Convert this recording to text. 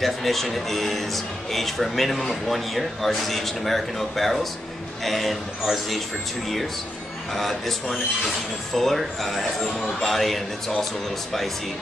Definition is aged for a minimum of 1 year. Ours is aged in American oak barrels, and ours is aged for 2 years. This one is even fuller, has a little more body, and it's also a little spicy.